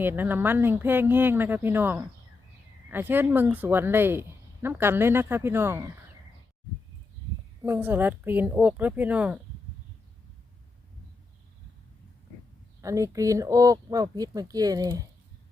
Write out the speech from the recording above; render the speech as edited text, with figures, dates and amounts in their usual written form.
นะน้ำมันแห้งแพงแห้งนะคะพี่น้อง อาเชิญเมืองสวนได้น้ำกันเลยนะคะพี่น้อง เมืองสลัด Green Oak แล้วพี่น้อง อันนี้ Green Oak เบ้าพิษเมื่อกี้นี่